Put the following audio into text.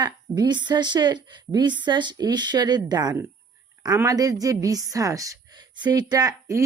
বিশ্বাস ঈশ্বরের দান। আমাদের যে বিশ্বাস, সেইটা।